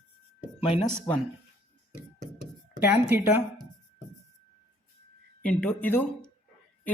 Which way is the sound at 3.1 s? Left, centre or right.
Centre.